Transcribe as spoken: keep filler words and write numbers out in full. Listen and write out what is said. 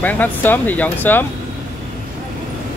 Bán hết sớm thì dọn sớm.